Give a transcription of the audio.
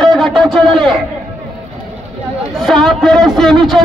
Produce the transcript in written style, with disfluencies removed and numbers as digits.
गटाचे झाले, 6 फेरे सेमीचे.